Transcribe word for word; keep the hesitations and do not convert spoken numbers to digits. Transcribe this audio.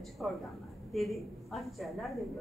Açık organlar, deri, akciğerler ve göz.